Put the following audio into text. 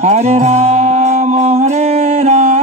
Hare Ram Hare Ram.